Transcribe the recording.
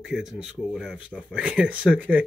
Kids in school would have stuff like this, okay?